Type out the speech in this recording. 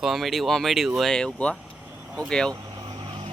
Comedy વોમેડી હોય એવું કહો, શું કેવું?